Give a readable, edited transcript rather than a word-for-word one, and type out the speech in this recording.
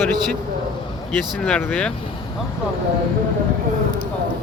İçin yesinler diye.